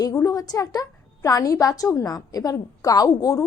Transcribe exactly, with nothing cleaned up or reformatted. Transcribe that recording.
এগুলো হচ্ছে একটা প্রাণীবাচক নাম। এবার কাউ গরু।